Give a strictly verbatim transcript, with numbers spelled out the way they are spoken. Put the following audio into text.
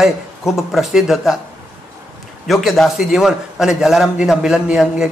ખૂબ પ્રસિદ્ધ હતા. જો કે દાસી જીવન અને જલારામજીના મિલનની અંગે.